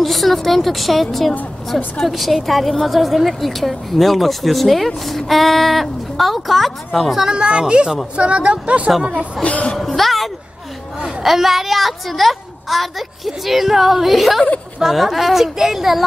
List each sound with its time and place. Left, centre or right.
0.0 s a woman's voice: centre
7.2 s speech: right
9.4 s a woman's voice: left
9.8 s a woman's voice: centre